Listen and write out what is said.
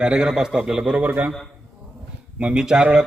Paragraph असतो आपल्याला, बरोबर का? मग मी चार वेळा.